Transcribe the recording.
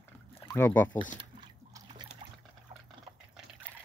Hello, Buffles.